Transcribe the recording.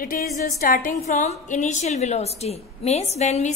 It is starting from initial velocity, means when we